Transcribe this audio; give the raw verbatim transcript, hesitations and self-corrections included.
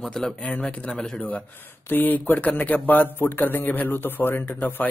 मतलब एंड में कितना वेलोसिटी होगा। तो ये इक्वेट करने के बाद पुट कर देंगे वैल्यू, तो four into five.